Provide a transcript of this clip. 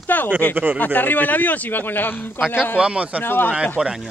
Gustavo, que hasta arriba del avión si va con la Acá jugamos al fútbol una vez por año.